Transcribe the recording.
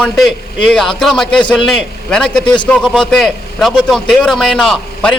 ఈ అక్రమ కేసుల్ని వెనక్కి తీసుకోకపోతే ప్రభుత్వం తీవ్రమైన.